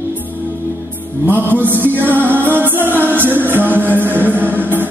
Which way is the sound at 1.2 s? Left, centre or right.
Right.